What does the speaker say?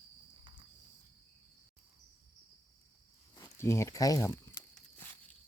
จีเห็ดไข่ครับ